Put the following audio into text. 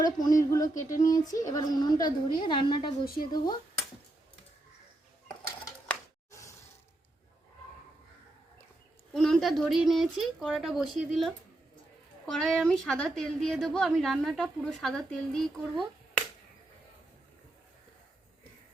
পনিরগুলো কেটে নিয়েছি। এবার উনুনটা ধরিয়ে রান্নাটা বসিয়ে দেবো। উনুনটা ধরিয়ে নিয়েছি, কড়াটা বসিয়ে দিলাম। কড়াইয়ে আমি সাদা তেল দিয়ে দেবো। আমি রান্নাটা পুরো সাদা তেল দিয়েই করব।